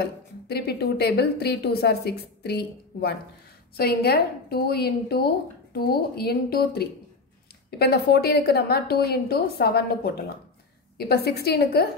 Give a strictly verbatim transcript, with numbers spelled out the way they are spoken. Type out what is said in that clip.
திருப்பி two table three twos are six three one. So இங்கே two into two into three. இப்போ இந்த ஃபோர்டீனுக்கு நம்ம டூ இன்டூ செவன்னு போட்டலாம். இப்போ சிக்ஸ்டீனுக்கு.